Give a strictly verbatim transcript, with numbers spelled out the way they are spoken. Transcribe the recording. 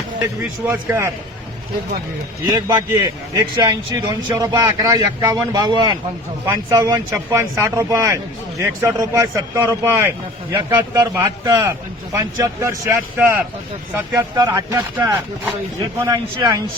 एक वीस वच कर. एक बाकी. एक बाकी आहे. एकशे ऐंशी, दोनशे रुपये, अकरा, एक्कावन्न, बावन्न, पंचावन्न, छप्पन, साठ रुपये, एकसष्ट रुपये, सत्तर रुपये, एकाहत्तर, बहात्तर, पंच्याहत्तर, शहात्तर, सत्याहत्तर, अठ्याहत्तर, एकोणऐंशी, ऐंशी.